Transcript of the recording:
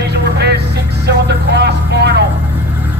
Diesel Repairs 6-cylinder class final.